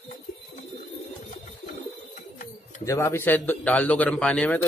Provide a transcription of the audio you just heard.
जब आप इसे डाल दो गर्म पानी में तो।